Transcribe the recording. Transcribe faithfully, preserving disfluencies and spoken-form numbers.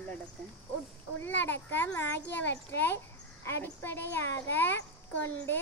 உள்ளடக்கம் ஆகியவற்றை அடிப்படையாக கொண்டு.